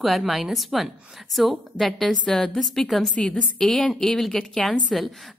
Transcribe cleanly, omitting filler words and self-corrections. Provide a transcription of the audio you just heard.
Square minus 1. So that is this becomes, see, this a and a will get cancelled.